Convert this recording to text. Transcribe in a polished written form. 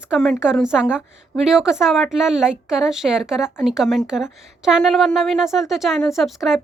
Comment करून सांगा. Video कसा वाटला लाईक करा, शेअर करा आणि कमेंट करा. चॅनलवर नवीन असाल तर चॅनल सबस्क्राईब.